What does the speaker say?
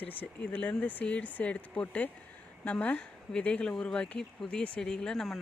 இதுலேருந்து சீட்ஸ் எடுத்து போட்டு நம்ம விதைகளை உருவாக்கி புதிய செடிகளை நம்ம.